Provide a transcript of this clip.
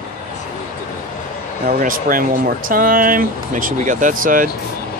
Now we're gonna spray them one more time. Make sure we got that side.